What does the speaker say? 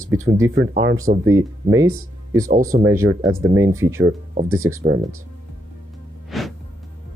Between different arms of the maze is also measured as the main feature of this experiment.